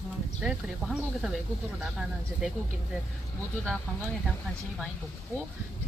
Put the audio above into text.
관광객들 그리고 한국에서 외국으로 나가는 이제 내국인들 모두 다 관광에 대한 관심이 많이 높고.